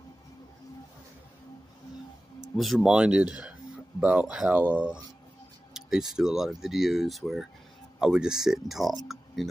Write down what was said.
I was reminded about how I used to do a lot of videos where I would just sit and talk.